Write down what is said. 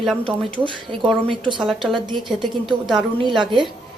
নিলাম টমেটোর, এই গরমে একটু সালাড টালাড দিয়ে খেতে কিন্তু দারুণই লাগে।